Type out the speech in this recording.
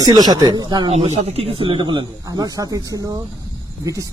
ছিল সাথে? আপনার সাথে কি কি ছিল এটা বলেন। আমার সাথে ছিল ব্রিটিশ।